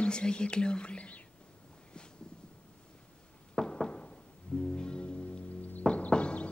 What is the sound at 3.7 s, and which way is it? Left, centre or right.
Music, left.